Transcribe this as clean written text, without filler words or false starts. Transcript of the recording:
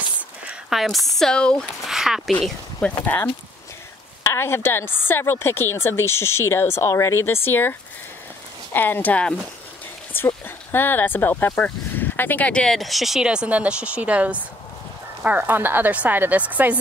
I am so happy with them. I have done several pickings of these shishitos already this year. And that's a bell pepper. I think I did shishitos, and then the shishitos are on the other side of this because I